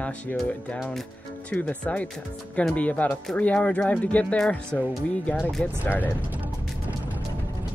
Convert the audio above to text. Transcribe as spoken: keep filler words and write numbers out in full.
Ignacio down to the site. It's gonna be about a three hour drive to get there, so we gotta get started.